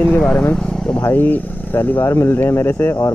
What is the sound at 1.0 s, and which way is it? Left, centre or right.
Speech, left.